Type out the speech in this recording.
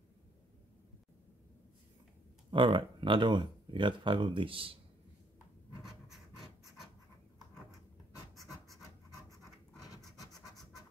All right, another one. We got 5 of these.